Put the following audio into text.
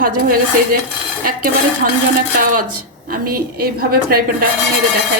ভাজা হয়ে গেছে। এই যে একেবারে ঝনঝন একটা আওয়াজ। আমি এইভাবে ফ্রাই প্যানটা নেড়ে দেখাই।